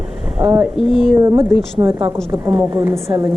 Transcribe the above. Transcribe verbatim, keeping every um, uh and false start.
Е, І медичною також допомогою населенню.